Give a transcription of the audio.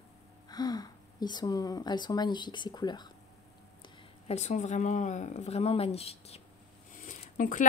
Elles sont magnifiques ces couleurs. Elles sont vraiment, vraiment magnifiques. Donc là,